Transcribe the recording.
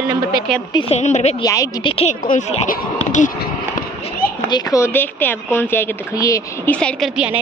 Number पे थे, अब तीसरे नंबर पे भी आएगी। देखें कौन सी आएगी। देखो देखते हैं अब कौन सी आएगी। देखो ये इस साइड कर दिया ना।